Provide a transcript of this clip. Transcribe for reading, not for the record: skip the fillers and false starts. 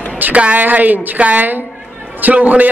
ឆ្កែហើយឆ្កែឆ្លោះគ្នា។